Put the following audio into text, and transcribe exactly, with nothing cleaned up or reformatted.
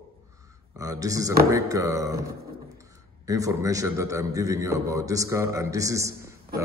Uh, this is a quick uh, information that I'm giving you about this car, and this is.